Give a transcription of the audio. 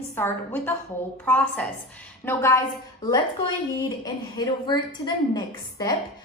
Start with the whole process. Now guys, let's go ahead and head over to the next step.